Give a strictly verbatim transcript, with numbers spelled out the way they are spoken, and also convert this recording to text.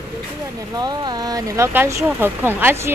Nè lo nè lo cái số họ không ai.